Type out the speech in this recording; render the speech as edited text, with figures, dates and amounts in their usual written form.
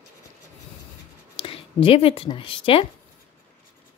19.